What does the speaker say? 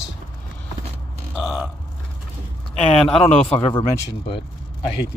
And I don't know if I've ever mentioned, but I hate these.